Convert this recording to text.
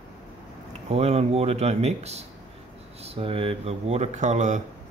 Oil and water don't mix, so the watercolor